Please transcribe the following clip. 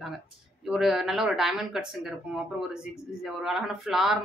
ஒரு நல்ல ஒரு டைமண்ட் கட்ஸ் இங்கே இருக்கும். அப்புறம் ஒரு அழகான ஃப்ளார்.